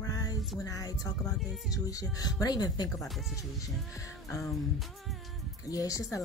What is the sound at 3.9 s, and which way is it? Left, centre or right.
Music, left.